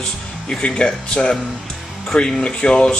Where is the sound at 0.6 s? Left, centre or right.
Left.